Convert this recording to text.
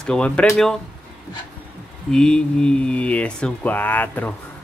Qué buen premio. Y es un 4.